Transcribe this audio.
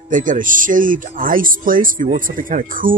They've got a shaved ice place if you want something kind of cool.